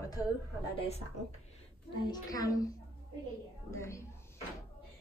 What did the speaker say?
Mọi thứ họ đã để sẵn. Đây khăn. Đây.